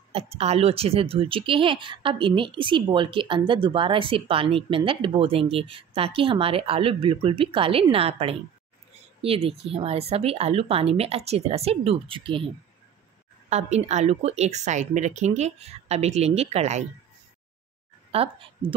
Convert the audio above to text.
आलू अच्छे से धुल चुके हैं। अब इन्हें इसी बॉल के अंदर दोबारा इसे पानी के अंदर डुबो देंगे ताकि हमारे आलू बिल्कुल भी काले ना पड़ें। ये देखिए हमारे सभी आलू पानी में अच्छी तरह से डूब चुके हैं। अब इन आलू को एक साइड में रखेंगे। अब एक लेंगे कढ़ाई। अब